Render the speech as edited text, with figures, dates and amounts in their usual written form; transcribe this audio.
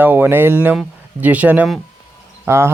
ഒനയിലിനും ജിഷനും.